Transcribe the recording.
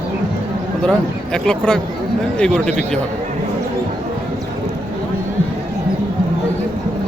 বন্ধুরা, 1 লক্ষ টাকা এই গরুটি বিক্রি হবে।